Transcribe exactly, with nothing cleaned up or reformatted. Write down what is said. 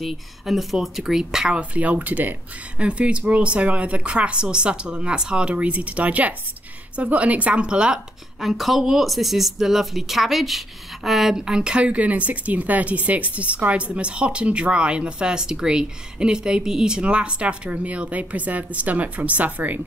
And the fourth degree powerfully altered it. And foods were also either crass or subtle, and that's hard or easy to digest. So I've got an example up, and coleworts, this is the lovely cabbage, um, and Cogan in sixteen thirty-six describes them as hot and dry in the first degree, and if they be eaten last after a meal, they preserve the stomach from suffering.